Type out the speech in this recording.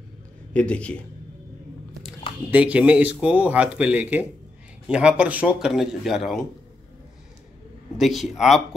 ये देखिए, मैं इसको हाथ पे लेके यहाँ पर शौक करने जा रहा हूँ। देखिए, आपको।